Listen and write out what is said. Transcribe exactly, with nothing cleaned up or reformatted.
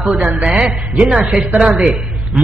ہو جاندا ہے۔ جنہاں شستراں دے۔